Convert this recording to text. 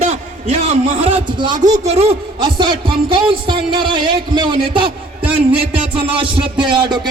या महाराज लागू करू असं ठमकावून सांगणारा एकमेव नेता, त्या नेत्याचं नाव श्रद्धेय ॲडव्होकेट.